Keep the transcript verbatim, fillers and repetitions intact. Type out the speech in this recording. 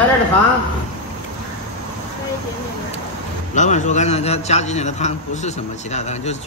加点汤。加一点点。老板说刚才加加几点的汤，不是什么其他汤，就是。